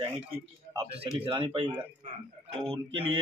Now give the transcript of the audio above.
जाएंगे कि आप तो साइकिल चला नहीं पाइएगा, तो उनके लिए।